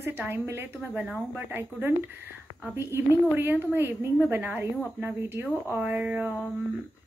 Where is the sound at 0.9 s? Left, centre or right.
Centre.